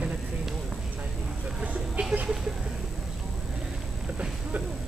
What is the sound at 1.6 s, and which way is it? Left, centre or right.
Vehicle, right.